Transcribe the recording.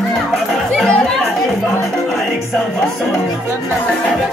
Alexandre Song.